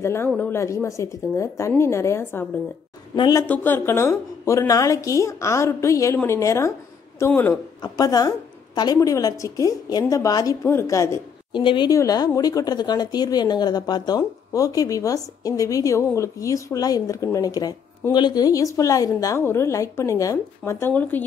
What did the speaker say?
இதெல்லாம் உணவில் அதிகமாக சேர்த்துக்குங்க. தண்ணி நிறையா சாப்பிடுங்க. நல்ல தூக்கம் இருக்கணும். ஒரு நாளைக்கு 6 to 7 மணி நேரம் தூங்கணும். அப்போ தான் தலைமுடி வளர்ச்சிக்கு எந்த பாதிப்பும் இருக்காது. இந்த வீடியோவில் முடி கொட்டுறதுக்கான தீர்வு என்னங்கிறத பார்த்தோம். ஓகே வீவர்ஸ், இந்த வீடியோ உங்களுக்கு யூஸ்ஃபுல்லாக இருந்திருக்குன்னு நினைக்கிறேன். உங்களுக்கு யூஸ்ஃபுல்லாக இருந்தால் ஒரு லைக் பண்ணுங்கள். மற்றவங்களுக்கு.